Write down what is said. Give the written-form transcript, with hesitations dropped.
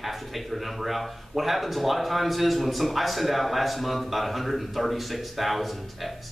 Have to take their number out. What happens a lot of times is when I send out last month about 136,000 texts.